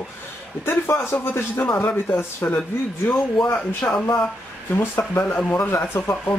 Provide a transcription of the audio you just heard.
بالتالي فسوف تجدون الرابط أسفل الفيديو، وإن شاء الله في مستقبل المراجعة سوف أقوم.